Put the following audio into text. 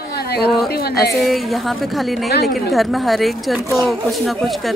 वो ऐसे यहाँ पे खाली नहीं, लेकिन घर में हर एक जन को कुछ ना कुछ कर।